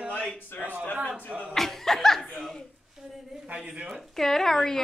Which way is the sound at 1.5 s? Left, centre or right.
Centre.